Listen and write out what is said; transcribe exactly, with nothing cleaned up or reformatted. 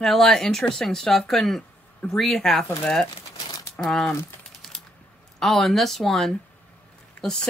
Had a lot of interesting stuff. Couldn't read half of it. Um, oh, and this one, the